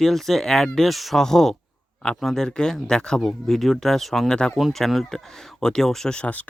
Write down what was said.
ডিটেলসে অ্যাড্রেস সহ আপনাদেরকে দেখাবো। ভিডিওটার সঙ্গে থাকুন, চ্যানেলটা অতি অবশ্যই সাবস্ক্রাইব।